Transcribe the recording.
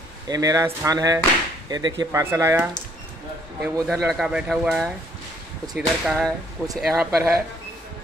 ये मेरा स्थान है। ये देखिए पार्सल आया, ये उधर लड़का बैठा हुआ है, कुछ इधर का है, कुछ यहाँ पर है।